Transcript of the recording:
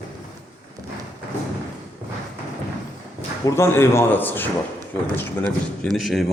Buradan eyvana da çıxışı var. Gördüyünüz kimi belə bir geniş eyvan.